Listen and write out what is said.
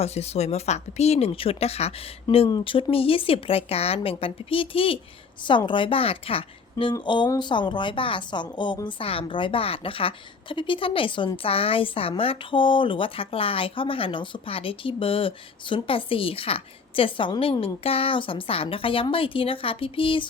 สวยๆมาฝากพี่ๆ1ชุดนะคะ 1 ชุดมี 20 รายการแบ่งปันพี่ๆที่ 200 บาทค่ะ 1 องค์ 200 บาท 2 องค์ 300 บาทนะคะ ถ้าพี่ๆท่านไหนสนใจสามารถโทรหรือว่าทักไลน์เข้ามาหาน้องสุภาได้ที่เบอร์ 084 ค่ะ 7211933 นะคะ ย้ำเบอร์อีกทีนะคะ พี่ๆ